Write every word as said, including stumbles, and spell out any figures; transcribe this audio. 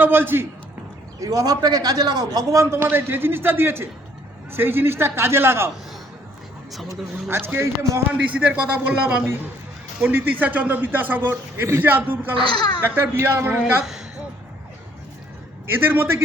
বলছি, এই অভাবটাকে কাজে লাগাও। ভগবান তোমাদের যে জিনিসটা দিয়েছে সেই জিনিসটা কাজে লাগাও। আজকে এই যে মহান ঋষিদের কথা বললাম আমি, পণ্ডিত Ishwarchandra Vidyasagar, APJ Abdul Kalam, doctor B আর আম্বেদকর, এদের মধ্যে।